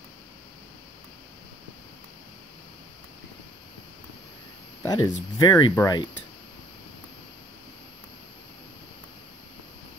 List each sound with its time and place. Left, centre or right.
4.8 s speech: centre